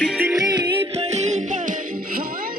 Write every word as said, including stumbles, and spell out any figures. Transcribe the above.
कितनी बड़ी पर हार।